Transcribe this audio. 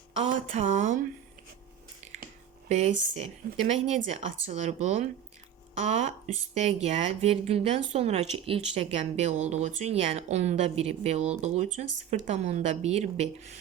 A tam BC. Demək, necə açılır bu? A üstə gəl, vergüldən sonrakı ilk rəqəm B olduğu üçün, yəni onda biri B olduğu üçün 0,1 B.